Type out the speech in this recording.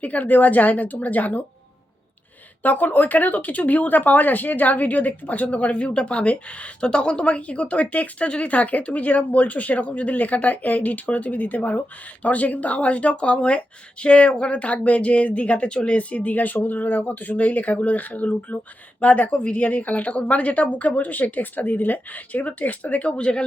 Speaker দেওয়া যায় না, তোমরা জানো। তখন ওইখানেও তো কিছু ভিউটা পাওয়া যায়, সে যার ভিডিও দেখতে পছন্দ করে ভিউটা পাবে। তো তখন তোমাকে কী করতে হবে, টেক্সটটা যদি থাকে, তুমি যেরকম বলছো সেরকম যদি লেখাটা এডিট করে তুমি দিতে পারো, তখন সে কিন্তু আওয়াজটাও কম হয়ে সে ওখানে থাকবে যে দীঘাতে চলে এসেছি, দীঘার সমুদ্রটা দেখো কত সুন্দর, এই লেখাগুলো লেখাগুলো উঠলো, বা দেখো বিরিয়ানির কালারটা মানে যেটা মুখে বলছো সেই টেক্সটটা দিয়ে দিলে সে কিন্তু টেক্সটটা দেখেও বুঝে গেল।